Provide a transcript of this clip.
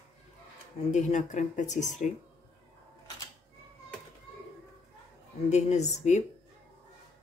عندي هنا crème pâtissière، عندي هنا الزبيب.